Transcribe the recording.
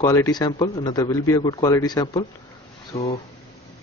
Quality sample, another will be a good quality sample. So.